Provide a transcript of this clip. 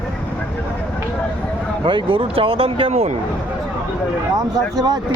ভাই, গরুর চাওয়া দাম কেমন? দাম চাচ্ছে ভাই।